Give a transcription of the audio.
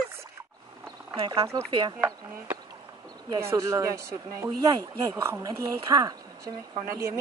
ไหนคะโซเฟีย เนี่ยอันนี้ ใหญ่สุดเลย ใหญ่สุดใน อุ้ยใหญ่ใหญ่กว่าของนาเดียอีกค่ะ ใช่ไหมของนาเดียไม่